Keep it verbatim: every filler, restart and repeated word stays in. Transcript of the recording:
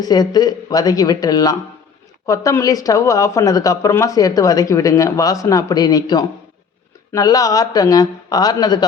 சேர்த்து வதக்கி விட்டுடலாம். கொத்தமல்லி ஸ்டவ் ஆஃப் பண்ணதுக்கு அப்புறமா சேர்த்து வதக்கி விடுங்க, வாசனை அப்படியே நிற்கும். நல்லா ஆறட்டுங்க. ஆறுனதுக்கு.